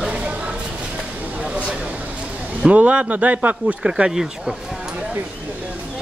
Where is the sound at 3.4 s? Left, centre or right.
Centre.